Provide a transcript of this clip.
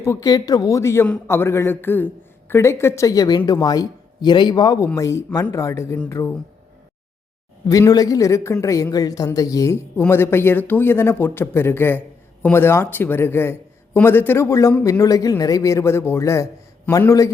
உழைப்புக்கேற்ற ஊதியம் அவர்களுக்கு கிடைக்கச் செய்ய வேண்டுமாய் இறைவா உம்மை மன்றாடுகின்றோம். விண்ணுலகில் இருக்கின்ற எங்கள் தந்தையே, உமது பெயர் தூயதென போற்றப் பெறுக. உமது ஆட்சி வருக. உமது திருவுள்ளம் விண்ணுலகில் நிறைவேறுவது போல மண்ணுலகில்.